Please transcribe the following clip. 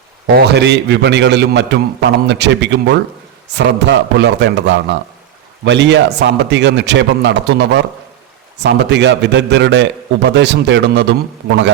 ഓഹരി വിപണികളിലും മറ്റും പണം നിക്ഷേപിക്കുമ്പോൾ ശ്രദ്ധ പുലർത്തേണ്ടതാണ്. വലിയ സാമ്പത്തിക നിക്ഷേപം നടത്തുന്നവർ സാമ്പത്തിക വിദഗ്ധരുടെ ഉപദേശം തേടുന്നതും ഗുണകരമാണ്.